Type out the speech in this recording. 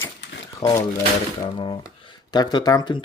Cholerka, no. Tak to tamtym.